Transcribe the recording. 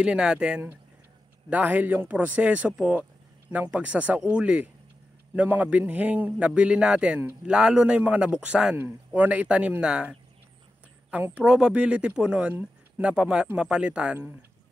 Natin dahil yung proseso po ng pagsasauli ng mga binhing nabili natin, lalo na yung mga nabuksan o naitanim na, ang probability po nun na mapalitan.